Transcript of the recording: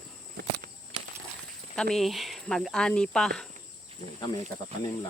Kami mag-ani pa. Kami katatanim lang.